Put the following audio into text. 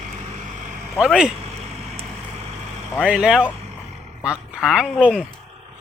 ถอยไป ถอยแล้ว ปักหางลง